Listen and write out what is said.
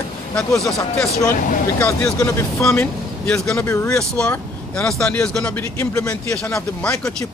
That was just a test run, because there's going to be famine, there's going to be race war, you understand? There's going to be the implementation of the microchip.